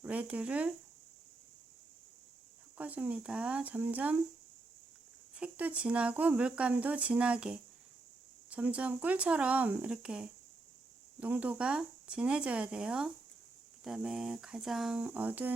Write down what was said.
레드를 섞어줍니다. 점점 색도 진하고 물감도 진하게 점점 꿀처럼 이렇게 농도가 진해져야 돼요. 그 다음에 가장 어두운